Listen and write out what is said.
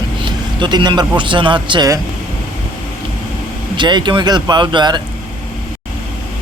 তো 3 নম্বর কোশ্চেন হচ্ছে, যেই কেমিক্যাল পাউডার।